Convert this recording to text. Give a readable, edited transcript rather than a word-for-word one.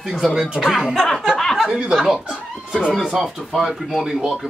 Things are meant to be. Clearly they're not. 6 minutes after 5. Good morning. Welcome.